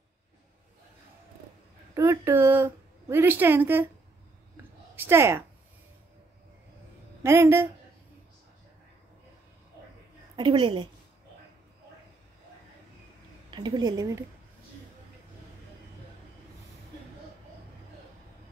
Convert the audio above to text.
ടൂട്ടു, വീട് ഇഷ്ടമായ നിനക്ക്? ഇഷ്ടമായോ? എങ്ങനെയുണ്ട്? അടിപൊളിയല്ലേ? അടിപൊളിയല്ലേ വീട്?